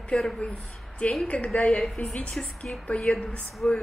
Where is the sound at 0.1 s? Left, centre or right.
Left.